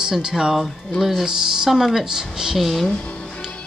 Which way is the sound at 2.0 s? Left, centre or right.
Centre.